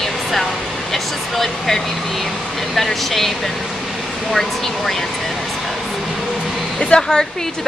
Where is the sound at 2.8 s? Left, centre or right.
Centre.